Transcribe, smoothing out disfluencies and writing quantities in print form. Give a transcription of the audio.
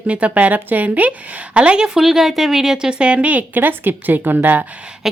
చట్నీతో పేరప్ చేయండి. అలాగే ఫుల్గా అయితే వీడియో చూసేయండి, ఎక్కడ స్కిప్ చేయకుండా.